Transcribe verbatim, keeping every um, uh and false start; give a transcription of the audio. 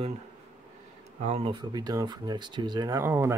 I don't know if it'll be done for next Tuesday. And I, oh, and I